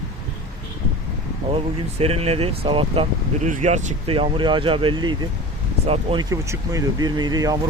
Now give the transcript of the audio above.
Hava bugün serinledi. Sabahtan bir rüzgar çıktı. Yağmur yağacağı belliydi. Saat 12.30 muydu? 1 miydi? Yağmur.